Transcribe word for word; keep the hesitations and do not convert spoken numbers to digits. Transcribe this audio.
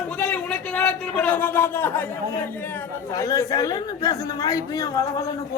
முதலில் உனக்கு தான் திருமணம். சல சலன்னு பேசணுமா, இப்ப ஏன் வள வளன்னு?